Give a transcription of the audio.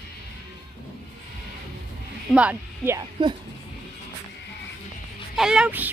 Mud, yeah. Hello.